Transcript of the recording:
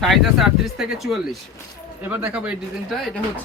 Size আছে 38 থেকে 44। এবার দেখাবো এই ডিজাইনটা, এটা হচ্ছে।